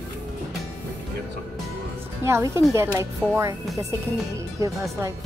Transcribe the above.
We can get something if you want. Yeah, we can get like four because it can give us like